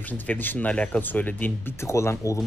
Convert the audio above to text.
Definitive Edition'la alakalı söylediğim bir tık olan olumlu